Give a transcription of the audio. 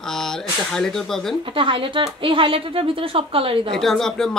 আর একটা হাইলাইটার পাবেন। একটা হাইলাইটার, এই হাইলাইটারটার ভিতরে সব কালারই দেওয়া। এটা হলো আপনার।